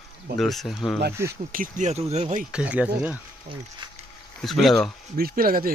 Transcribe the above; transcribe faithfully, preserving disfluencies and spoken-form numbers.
दूर से। हम्म। माचिस को खींच लिया तो उधर भाई। खींच लिया था क्या? इसको लगाओ। बीच पे लगाते।